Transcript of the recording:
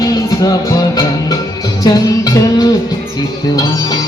सा बदन चंचल चितवन।